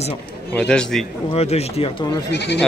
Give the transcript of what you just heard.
وهذا جدي. وهذا جدي عطونا فيه.